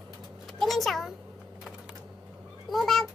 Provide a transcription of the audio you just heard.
Ganyan siya, oh. Mobile.